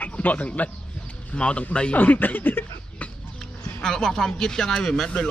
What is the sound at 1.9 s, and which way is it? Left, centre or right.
Speech, left.